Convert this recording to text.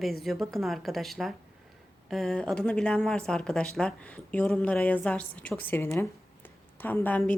Benziyor. Bakın arkadaşlar. Adını bilen varsa arkadaşlar yorumlara yazarsa çok sevinirim. Tam ben.